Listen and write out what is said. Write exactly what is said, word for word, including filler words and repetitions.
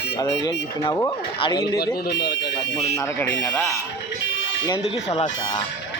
పదహైదు వేలు చెప్పినావు. అడిగింది ఇది? పదమూడున్నరకు అడిగినారా? ఇంకెందుకు సలాసా?